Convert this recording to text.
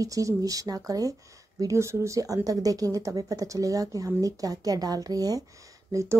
चीज़ miss ना करें। Video शुरू से अंत तक देखेंगे तभी पता चलेगा कि हमने क्या क्या डाल रहे हैं, नहीं तो।